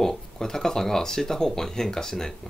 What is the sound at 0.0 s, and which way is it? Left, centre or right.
Speech, centre.